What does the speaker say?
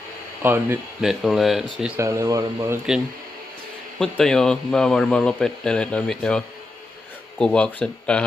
Ah, nyt ne tulee sisälle varmaankin. Mutta joo, mä varmaan lopettelen tämän videon kuvauksen tähän.